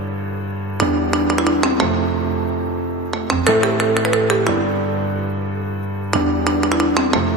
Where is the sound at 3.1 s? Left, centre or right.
Centre.